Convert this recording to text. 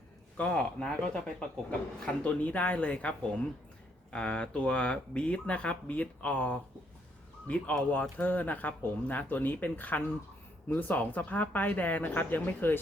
ก็นะก็จะไปประกบกับคันตัวนี้ได้เลยครับผม ตัว Beat นะครับ Beat All Water นะครับผมนะตัวนี้เป็นคันมือสองสภาพป้ายแดงนะครับ ยังไม่เคย